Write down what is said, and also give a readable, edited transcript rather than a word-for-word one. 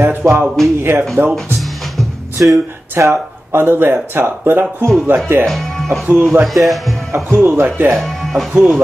That's why we have notes to tap on the laptop. But I'm cool like that. I'm cool like that. I'm cool like that. I'm cool.